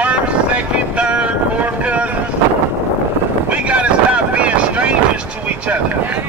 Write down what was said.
First, second, third, fourth cousins. We got to stop being strangers to each other.